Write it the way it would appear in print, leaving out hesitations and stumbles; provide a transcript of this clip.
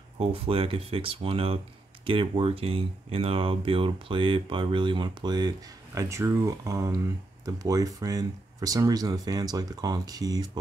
Hopefully I can fix one up, get it working, and I'll be able to play it, but I really want to play it. I drew the boyfriend. For some reason the fans like to call him Keith, but